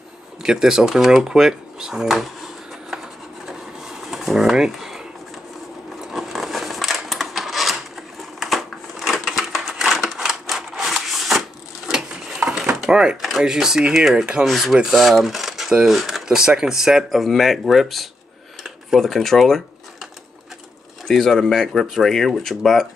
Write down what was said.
Get this open real quick. So, all right. All right, as you see here, it comes with the second set of matte grips for the controller. These are the matte grips right here, which are